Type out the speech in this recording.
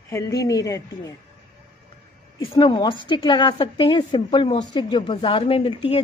Healthy नहीं रहती हैं। इसमें मॉस्टिक लगा सकते हैं, सिंपल मॉस्टिक जो बाज़ार में मिलती है।